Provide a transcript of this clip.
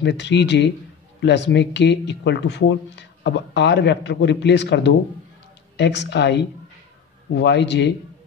में 3j plus में k equal to 4। अब are vector को रिप्लेस कर दो xi yj।